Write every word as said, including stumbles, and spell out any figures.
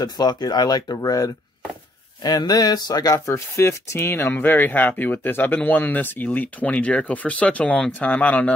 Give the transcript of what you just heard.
Said fuck it, I like the red. And this I got for fifteen, and I'm very happy with this. I've been wanting this Elite twenty Jericho for such a long time. I don't know.